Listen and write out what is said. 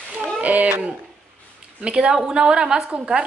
Me he quedado una hora más con Carla.